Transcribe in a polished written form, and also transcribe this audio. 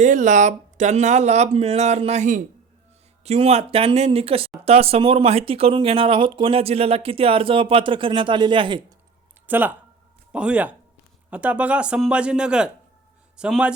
ते लाभ त्यांना लाभ मिळणार नाही किंवा त्यांनी निकष. आता समोर माहिती करून घेणार आहोत, कोण्या जिल्ह्याला किती अर्ज अपात्र करण्यात आलेले आहेत. चला पाहूया. आता बघा, संभाजीनगर. संभाजी.